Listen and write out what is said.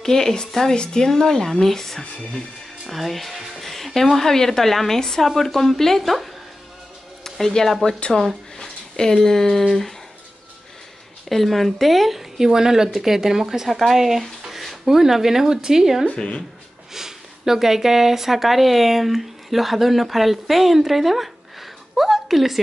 Que está vistiendo la mesa. Sí. A ver, hemos abierto la mesa por completo. Él ya le ha puesto el mantel. Y bueno, lo que tenemos que sacar es... Uy, nos viene justillo, ¿no? Sí. Lo que hay que sacar es los adornos para el centro y demás. ¡Uy, qué ilusión!